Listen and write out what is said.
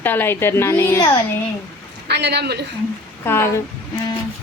చుట్టాలు అవుతారు నాని. అన్నదమ్ములు. కాదు.